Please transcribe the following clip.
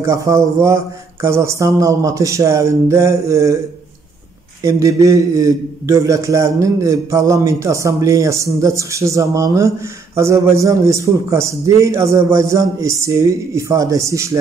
Qafarova Qazaxıstanın Almatı şəhərində MDB dövlətlərinin parlament assambleyasında çıxışı zamanı Azərbaycan Respublikası deyil, Azərbaycan SSR ifadəsi işlədib.